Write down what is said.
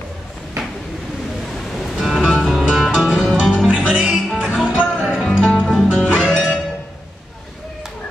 Primerita, compadre.